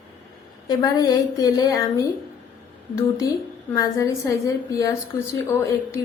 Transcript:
এবারে এই তেলে আমি দুটি মাঝারি সাইজের পেঁয়াজ কুচি ও একটি